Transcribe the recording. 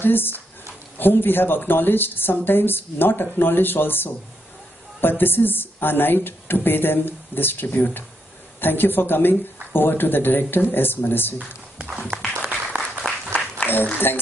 Artists whom we have acknowledged, sometimes not acknowledged also. But this is our night to pay them this tribute. Thank you for coming. Over to the director, S. Manasvi. Thanks.